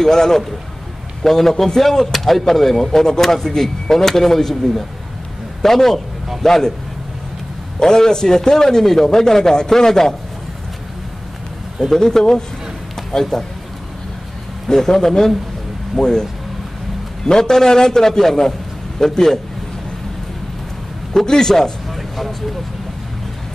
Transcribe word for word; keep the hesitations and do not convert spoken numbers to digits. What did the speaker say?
Igual al otro. Cuando nos confiamos, ahí perdemos. O nos cobran free kick, o no tenemos disciplina. ¿Estamos? Dale. Ahora voy a decir Esteban y Milo, vengan acá, quedan acá. ¿Entendiste vos? Ahí está. ¿Mira, Esteban también? Muy bien. No tan adelante la pierna, el pie. Cuclillas.